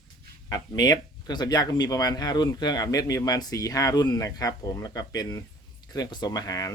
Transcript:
อัดเม็ดเครื่องสับหญ้าก็มีประมาณ 5 รุ่น เครื่องอัดเม็ดมีประมาณ 4-5 รุ่นนะครับผมแล้วก็เป็นเครื่องผสมอาหาร